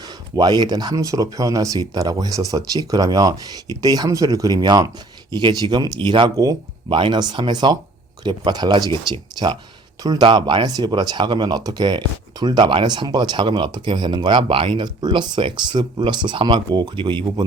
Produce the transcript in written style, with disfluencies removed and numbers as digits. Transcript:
y에 대한 함수로 표현할 수 있다라고 했었었지. 그러면 이때 이 함수를 그리면 이게 지금 1하고 마이너스 3에서 그래프가 달라지겠지. 자, 둘 다 마이너스 1보다 작으면 어떻게, 둘 다 마이너스 3보다 작으면 어떻게 되는 거야? 마이너스 플러스 x 플러스 3하고 그리고 이 부분.